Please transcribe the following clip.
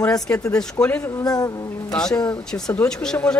Гуморески ти десь в школі ще, чи в садочку ще може?